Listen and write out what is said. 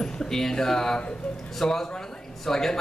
And so I was running late. So I get my